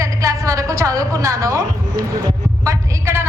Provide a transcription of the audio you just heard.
10th class వరకు చదువుకున్నాను. But ఇక్కడ.